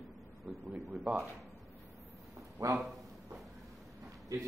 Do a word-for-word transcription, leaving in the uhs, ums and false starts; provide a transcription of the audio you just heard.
we, we, we bought. Well, if